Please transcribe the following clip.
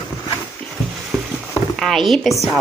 Aí, pessoal,